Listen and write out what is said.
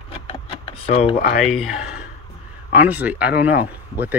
So I honestly, I don't know what they